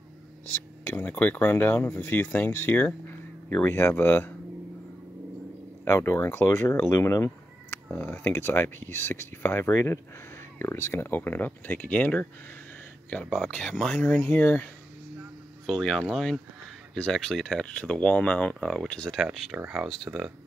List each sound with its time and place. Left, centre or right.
0.8 s speech: left
5.9 s speech: left
7.2 s speech: left
13.2 s speech: centre
15.6 s speech: centre
19.5 s speech: centre